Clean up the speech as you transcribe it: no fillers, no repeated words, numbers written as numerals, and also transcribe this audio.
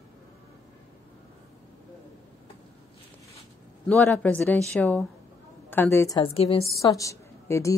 No other presidential candidate has given such a